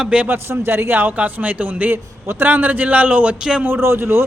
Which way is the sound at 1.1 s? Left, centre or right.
Right.